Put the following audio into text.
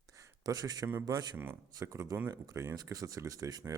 Перше, що ми бачимо, це кордони Української Соціалістичної.